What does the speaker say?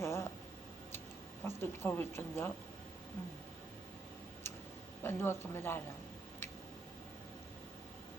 เยอะ เพราะติดโควิดกันเยอะ ไปนวดก็ไม่ได้แล้ว